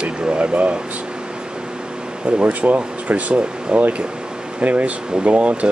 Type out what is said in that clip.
A dry box. But it works well. It's pretty slick. I like it. Anyways, we'll go on to